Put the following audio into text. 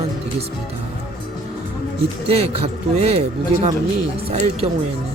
되겠습니다. 이때 각도에 무게감이 쌓일 경우에는.